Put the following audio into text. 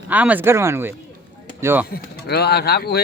આમ જ કરવાનું હોય. જો. આ સાકું.